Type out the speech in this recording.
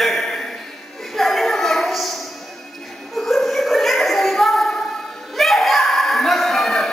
يخلق لنا معيش نكون فيه كلنا زي بعض. ليه لا؟ الناس.